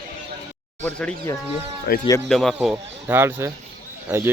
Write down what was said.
ઉપર ચડી ગયા છીએ. અહીંથી એકદમ આખો ઢાળ છે. અહીં.